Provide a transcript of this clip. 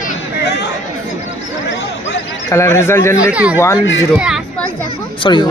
খেলার রেজাল্ট জানিয়ে রাখি 1-0, সরি।